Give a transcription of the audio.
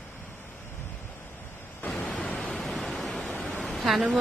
Hello.